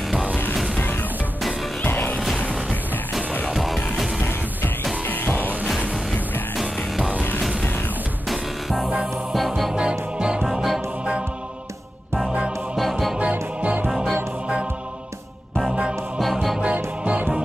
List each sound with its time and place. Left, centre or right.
0.7 s music: left
3.5 s music: centre
4.2 s music: left
8.3 s music: centre
9.8 s music: centre
10.4 s music: centre
12.3 s music: right
12.7 s music: centre
13.2 s music: right
13.8 s music: centre
15.7 s music: centre
16.2 s music: centre
16.6 s music: right